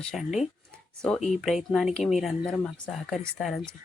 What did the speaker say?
అండి. సో ఈ ప్రయత్నానికి మీరందరూ మాకు సహకరిస్తారని చెప్పి.